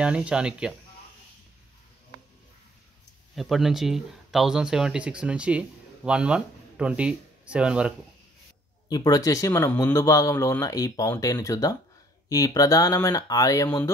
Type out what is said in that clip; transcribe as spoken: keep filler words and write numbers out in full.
కళ్యాణి చాళుక్య ఎప్పటి నుంచి? Thousand seventy six నుంచి one one twenty seven వరకు. ఇప్పుడు వచ్చేసి మనం ముందు భాగంలో ఉన్న ఈ ఫౌంటైన్ చూద్దాం. ఈ ప్రధానమైన ఆలయం ముందు.